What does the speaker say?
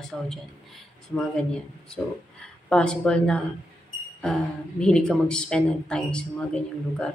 Dyan sa mga ganyan. So, possible na mahilig ka mag-spend ng time sa mga ganyang lugar.